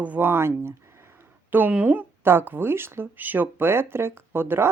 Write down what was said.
Тому так вийшло, що Петрик одразу.